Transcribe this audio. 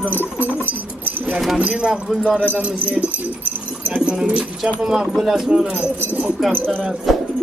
یک امری مقبول داره دمزی، یک دانه مشکی چپ مقبول است، اونه خوب کفتر است.